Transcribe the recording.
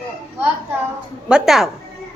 બતાવ.